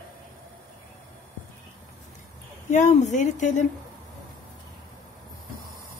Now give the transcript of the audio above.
Yağımızı eritelim.